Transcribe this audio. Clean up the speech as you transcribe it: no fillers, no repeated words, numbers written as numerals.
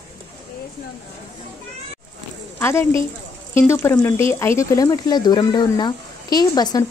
అదండి హిందూపురం నుండి 5 కిలోమీటర్ల దూరంలో ఉన్న కే.